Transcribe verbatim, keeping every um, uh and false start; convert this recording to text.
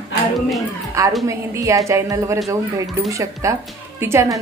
आरू मेहंदी. आरू मेहंदी या चॅनलवर जाऊन भेट देऊ शकता. तिच्यानंतर.